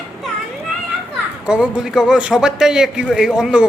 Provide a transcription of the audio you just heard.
করো, গুলি করো, সবারটাই একই, এই অন্য।